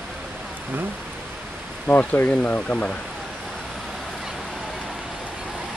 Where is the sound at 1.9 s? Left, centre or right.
Left.